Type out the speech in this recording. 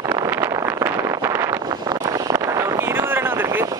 அந்த ஓவருக்கு 20 ரன் வந்திருக்கு.